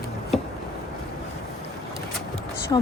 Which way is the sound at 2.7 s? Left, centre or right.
Centre.